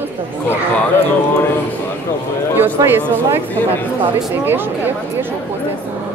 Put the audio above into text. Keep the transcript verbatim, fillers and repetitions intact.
Ko pār to? Jo paies vēl laiks, kamēr tas tā ritīgi ieš, iešūposies.